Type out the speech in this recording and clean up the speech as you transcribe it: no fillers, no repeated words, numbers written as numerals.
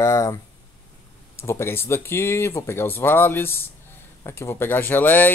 Vou pegar isso daqui, vou pegar os vales. Aqui vou pegar a geleia.